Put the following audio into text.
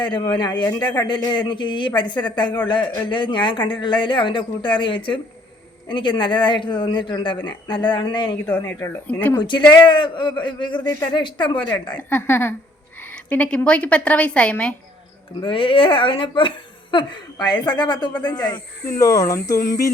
ഒരു മോനാ. എന്റെ കണ്ണിൽ എനിക്ക് ഈ പരിസരത്തൊക്കെ ഉള്ള ഞാൻ കണ്ടിട്ടുള്ളതിൽ അവന്റെ കൂട്ടുകാരി വെച്ചും എനിക്ക് നല്ലതായിട്ട് തോന്നിയിട്ടുണ്ട്. അവന് നല്ലതാണെന്നേ എനിക്ക് തോന്നിയിട്ടുള്ളൂ. പിന്നെ കൊച്ചിലെ വികൃതി തരം ഇഷ്ടം പോലെ ഉണ്ടായി. പിന്നെ കിംബോയ്ക്ക് ഇപ്പൊ എത്ര വയസ്സായമ്മേ? അവനിപ്പോൾ വയസ്സൊക്കെ 10-35 ആയി. ലോളം തുമ്പിൽ.